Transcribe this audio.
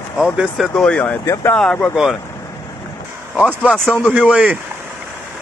Ó o descedor aí, ó. É dentro da água agora. Ó a situação do rio aí.